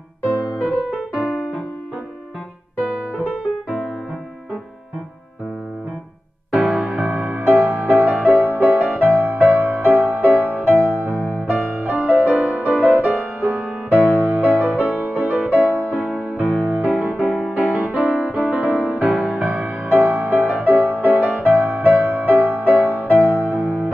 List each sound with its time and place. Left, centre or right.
0.3 s music: right
6.5 s music: right
11.1 s music: left
11.4 s music: right
13.8 s music: left
14.3 s music: right
16.4 s music: left
16.7 s music: right